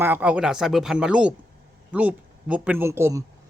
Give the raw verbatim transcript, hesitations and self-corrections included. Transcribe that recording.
มาเอากระดาษทรายเบอร์พันมาลูบ ลูบเป็นวงกลม